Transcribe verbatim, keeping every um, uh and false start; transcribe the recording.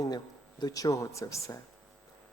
До чого це все?